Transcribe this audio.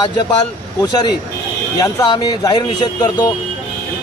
राज्यपाल कोश्यारी यांचा आम्ही जाहीर निषेध करतो.